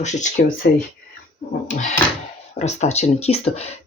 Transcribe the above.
Трошечки оцей розтачене тісто.